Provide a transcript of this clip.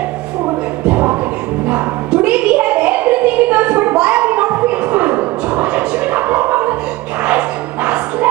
Faithful देवा कडेन ना. Today we have everything with us, but why are we not faithful? जोबाच्या जिविताक पळोवपाक गेल्यार कांयच नासलें.